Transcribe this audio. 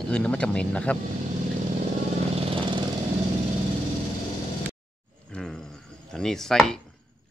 อื่นมันจะเหม็นนะครับ ตอนนี้ใส่